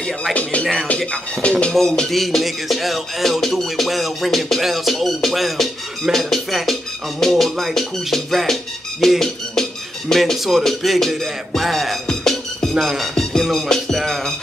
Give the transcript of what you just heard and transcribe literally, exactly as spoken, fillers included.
Yeah, like me now, yeah, I cool Mo D niggas, L L, do it well, ringing bells, oh well. Matter of fact, I'm more like Kool G Rap, yeah. Mentor the bigger that, wow. Nah, you know my style.